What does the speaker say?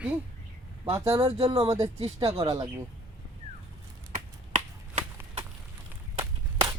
কি বাঁচানোর জন্য আমাদের চেষ্টা করা লাগবে।